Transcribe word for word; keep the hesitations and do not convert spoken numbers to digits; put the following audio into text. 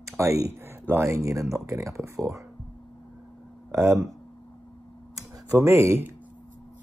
that is lying in and not getting up at four. Um, for me,